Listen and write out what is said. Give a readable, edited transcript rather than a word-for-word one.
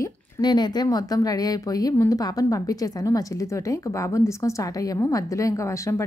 నేనైతే మొత్తం రెడీ అయిపోయి ముందు పాపను పంపించేశాను మా చెల్లితోటే. ఇంకా బాబుని తీసుకొని స్టార్ట్ అయ్యాము. మధ్యలో ఇంకా వర్షం.